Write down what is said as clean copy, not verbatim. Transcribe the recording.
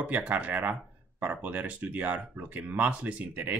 Propia carrera para poder estudiar lo que más les interesa.